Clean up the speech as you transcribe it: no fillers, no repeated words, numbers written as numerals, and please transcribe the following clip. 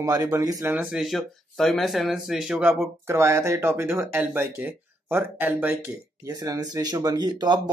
हमारी बन गई स्लेंडरनेस रेशियो। तभी मैंने स्लेंडरनेस रेशियो का आपको करवाया था ये टॉपिक, देखो L/K और L/K, ठीक है, स्लेंडरनेस रेशियो बन गई। तो अब।